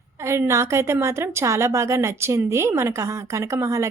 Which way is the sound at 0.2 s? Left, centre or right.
Right.